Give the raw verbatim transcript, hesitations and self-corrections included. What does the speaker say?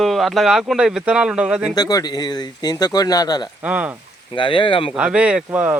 అట్లా కాకుండా ఈ విత్తనాలు ఉండవు కదా దీనికి? ఇంత కోటి ఇంత కోటి నాటాల. ఆ, ఇంకా అవే అమ్ముకో. అవే ఎక్కువ.